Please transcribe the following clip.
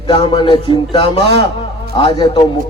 ચિંતામાં ને ચિંતામાં આજે તો.